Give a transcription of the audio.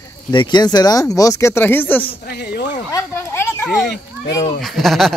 ¿De quién será? ¿Vos qué trajiste? Lo traje yo. Sí, pero...